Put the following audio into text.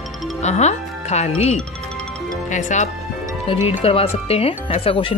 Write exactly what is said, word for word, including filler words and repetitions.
अहाँ थाली। ऐसा आप रीड करवा सकते हैं, ऐसा क्वेश्चन।